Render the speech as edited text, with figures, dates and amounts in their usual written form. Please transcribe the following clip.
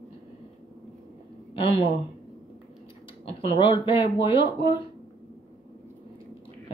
I'm gonna roll this bad boy up, bro.